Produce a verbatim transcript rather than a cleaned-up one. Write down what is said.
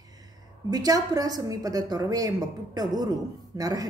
ಬಿಜಾಪುರ ಸಮೀಪದ ತೊರವೆ ಎಂಬ ಪುಟ್ಟ ಊರು ನರಹರಿ.